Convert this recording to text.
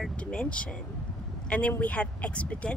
Dimension, and then we have exponential.